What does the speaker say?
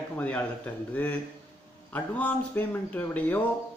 இறக்குமதியாளர்கிட்ட இருந்து அட்வான்ஸ் பேமெண்ட்டை விடையோ.